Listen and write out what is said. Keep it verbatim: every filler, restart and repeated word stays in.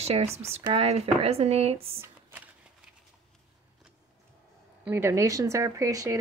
Share, subscribe if it resonates. Any donations are appreciated.